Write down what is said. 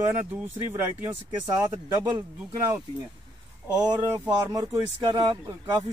है ना दूसरी वैरायटियों के साथ डबल दुगना होती हैं और फार्मर को इसका ना काफ़ी।